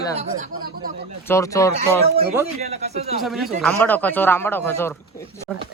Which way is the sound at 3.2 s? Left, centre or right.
Centre.